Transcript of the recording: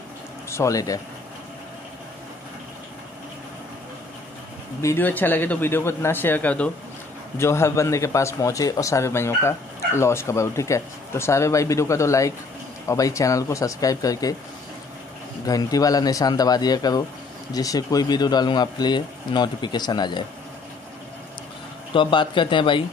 Solid है। Video अच्छा लगे तो वीडियो को इतना शेयर कर दो जो हर बंदे के पास पहुंचे और सारे भाइयों का लॉस कवर हो, ठीक है। तो सारे भाई वीडियो का तो लाइक और भाई चैनल को सब्सक्राइब करके घंटी वाला निशान दबा दिया करो, जिससे कोई वीडियो डालूँ आपके लिए नोटिफिकेशन आ जाए। तो अब बात करते हैं भाई।